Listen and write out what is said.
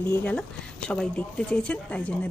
গেল। সবাই দেখতে চেয়েছেন, তাই জন্য।